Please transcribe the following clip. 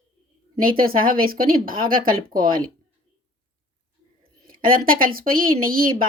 నెయ్యితో సహా వేసుకొని బాగా కలుపుకోవాలి. అదంతా కలిసిపోయి నెయ్యి.